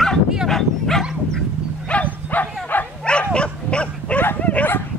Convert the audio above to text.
Heel. Heel.